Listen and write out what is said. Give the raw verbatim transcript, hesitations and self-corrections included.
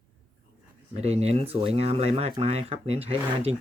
ไม่ได้เน้นสวยงามอะไรมากมายครับ เน้นใช้งานจ